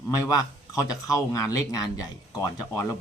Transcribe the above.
ไม่ว่าเขาจะเข้างานเล็กงานใหญ่ก่อนจะ on ระ